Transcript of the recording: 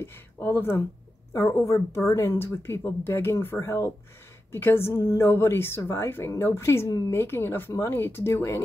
All of them are overburdened with people begging for help because nobody's surviving. Nobody's making enough money to do